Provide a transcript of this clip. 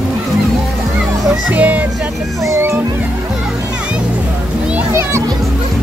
Cool kids at the pool.